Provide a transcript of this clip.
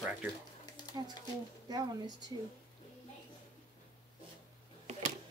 Refractor. That's cool. That one is too.